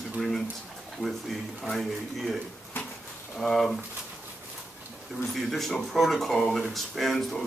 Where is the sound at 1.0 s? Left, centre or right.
Centre.